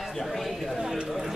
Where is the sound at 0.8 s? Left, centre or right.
Centre.